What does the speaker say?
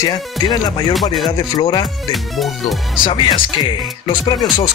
Tiene la mayor variedad de flora del mundo. ¿Sabías que los premios Oscar